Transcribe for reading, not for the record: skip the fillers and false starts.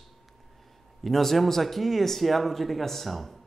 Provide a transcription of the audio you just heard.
E nós vemos aqui esse elo de ligação.